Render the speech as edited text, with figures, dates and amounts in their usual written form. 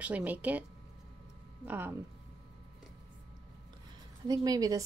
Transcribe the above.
Actually make it. I think maybe this